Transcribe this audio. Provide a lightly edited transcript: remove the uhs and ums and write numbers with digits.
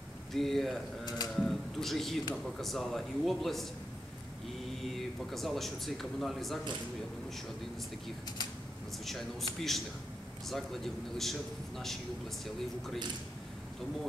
Де дуже гідно показала і область, і показала, що цей комунальний заклад, ну, я думаю, що один із таких надзвичайно успішних закладів не лише в нашій області, але й в Україні. Тому